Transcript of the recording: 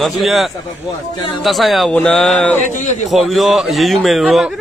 သူရဲ့ သက်ဆိုင်ရာဝန်ထမ်းခေါ်ပြီးတော့ အရေးယူမယ်လို့တော့။